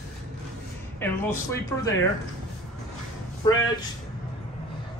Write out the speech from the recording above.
And a little sleeper there. Fridge.